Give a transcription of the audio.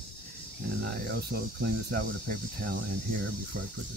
And I also clean this out with a paper towel in here before I put the